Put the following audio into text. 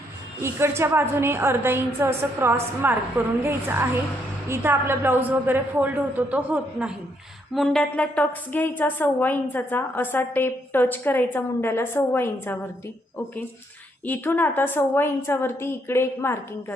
इकडच्या बाजूने अर्धा इंच असं क्रॉस मार्क करून घ्यायचं आहे. इथं आपला ब्लाऊज वगैरे फोल्ड होतो तो होत नाही. मुंड्यातला टक्स घ्यायचा 1.25 इंचाचा, असा टेप टच करायचा मुंड्याला 1.25 इंचावरती. ओके, इथून आता 1.25 इंचावरती इकडे एक मार्किंग.